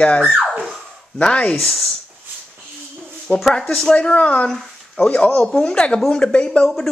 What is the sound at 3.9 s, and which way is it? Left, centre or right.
Speech, centre.